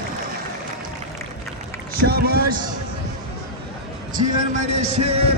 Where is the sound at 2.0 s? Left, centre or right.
Right.